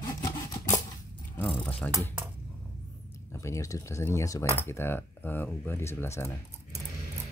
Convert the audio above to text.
Oh, lepas lagi. Apa ini harus di sebelah sini ya, supaya kita ubah di sebelah sana.